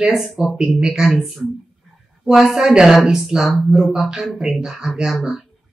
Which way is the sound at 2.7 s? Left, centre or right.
Centre.